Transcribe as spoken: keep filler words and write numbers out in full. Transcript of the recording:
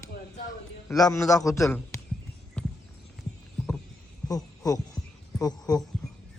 लांबनं दाखव, चल. हो हो हो हो.